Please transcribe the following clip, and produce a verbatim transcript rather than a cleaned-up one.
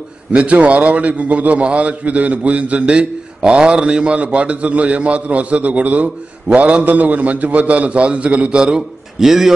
నిత్యం ఆరావళి కుంకుమతో మహాలక్ష్మీదేవిని పూజించండి. ఆహార నియమాలను పాటించడంలో ఏమాత్రం అశ్రద్ధ కూడదు. వారాంతంలో కొన్ని మంచి ఫలితాలను సాధించగలుగుతారు. ఏది.